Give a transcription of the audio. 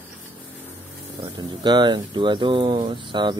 Dan juga yang kedua itu saya